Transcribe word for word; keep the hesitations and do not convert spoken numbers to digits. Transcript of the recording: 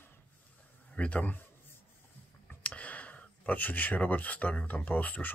Witam. Patrzę, dzisiaj Robert wstawił tam post już.